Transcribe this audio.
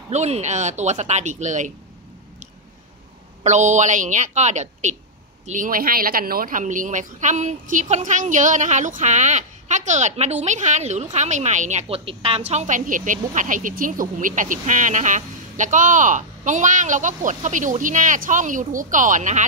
รุ่นตัว Stradic เลย โปรอะไรอย่างเงี้ยก็เดี๋ยวติดลิงก์ไว้ให้แล้วกันเนาะทำลิงก์ไว้ทำคลิปค่อนข้างเยอะนะคะ ลูกค้าถ้าเกิดมาดูไม่ทันหรือลูกค้าใหม่ๆเนี่ยกดติดตามช่องแฟนเพจ Facebook หทัยฟิชชิ่งสุขุมวิท 85 นะคะ แล้วก็ว่างๆเราก็กดเข้าไปดูที่หน้าช่อง YouTube ก่อนนะคะ